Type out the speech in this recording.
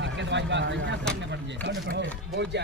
दिक्कत वाली बात नहीं है, सब निपट जाए।